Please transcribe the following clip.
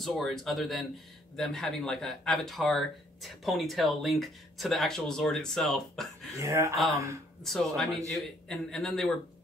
Zords other than them having like an avatar ponytail link to the actual Zord itself. Yeah. So I mean, and then they were.